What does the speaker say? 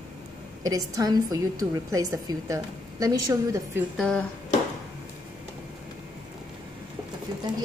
It is time for you to replace the filter. Let me show you the filter. The filter here.